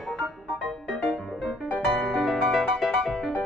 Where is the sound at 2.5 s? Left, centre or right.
Centre.